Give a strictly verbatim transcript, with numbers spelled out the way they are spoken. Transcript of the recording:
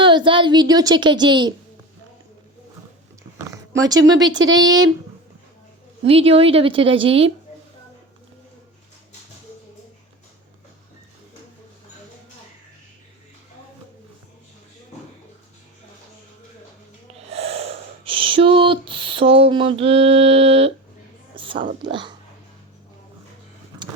Özel video çekeceğim. Maçımı bitireyim. Videoyu da bitireceğim. Şut olmadı. Sağlı.